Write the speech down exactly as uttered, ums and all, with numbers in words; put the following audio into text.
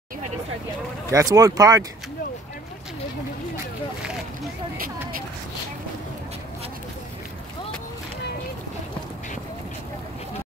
That's work, Park.